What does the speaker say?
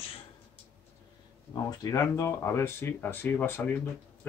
Vamos tirando, a ver si así va saliendo.